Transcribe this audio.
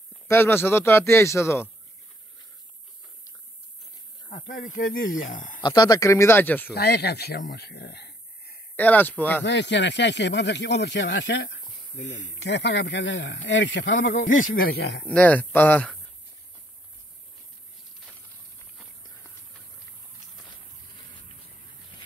Πες μας εδώ τώρα τι έχεις εδώ. Αυτά είναι κρεμμύδια. Αυτά είναι τα κρεμμυδάκια σου. Τα έκαψε όμως. Έλα σου πω. Εδώ έχει κερασιά και μάτια και όλο κεράσια. Και δεν φάγαμε κανένα. Έριξε φάρμακο, δύση μερικά. Ναι,